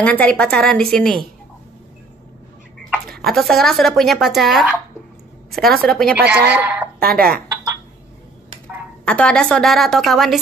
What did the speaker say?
Jangan cari pacaran di sini. Atau sekarang sudah punya pacar? Sekarang sudah punya pacar? Tak ada. Atau ada saudara atau kawan di